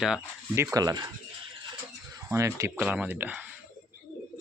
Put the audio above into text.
এটা deep colour, অনেক deep colour মাদিটা।